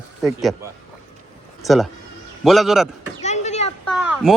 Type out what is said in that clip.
Take care. चला, बोला जोरात. गणपती बाप्पा.